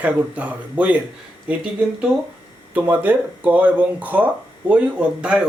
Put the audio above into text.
করতে হবে বইয়ের। এটি কিন্তু তোমাদের ক এবং খ ওই অধ্যায়।